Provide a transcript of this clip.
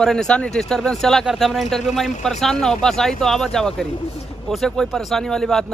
निशानी डिस्टरबेंस चला करते हमरे इंटरव्यू में, परेशान ना हो, बस आई तो आवत जावा करी, उसे कोई परेशानी वाली बात ना।